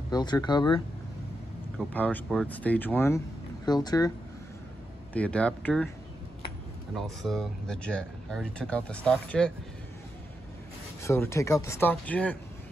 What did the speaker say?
Filter cover, GoPowerSports Stage 1 filter, the adapter, and also the jet. I already took out the stock jet. So to take out the stock jet,